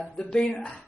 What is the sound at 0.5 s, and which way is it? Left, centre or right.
Speech, left.